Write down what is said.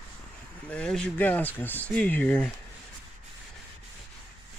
And as you guys can see here,